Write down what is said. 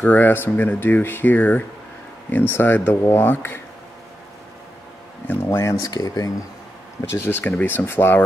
Grass I'm going to do here inside the walk and the landscaping, which is just going to be some flowers.